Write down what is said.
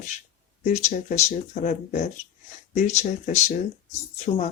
1 çay kaşığı karabiber, 1 çay kaşığı sumak.